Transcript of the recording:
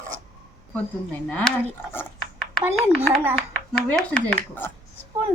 పోతుందైనా. పర్లేదు నాన్న. నువ్వు వేస్ట్ చేయకు. స్పూన్.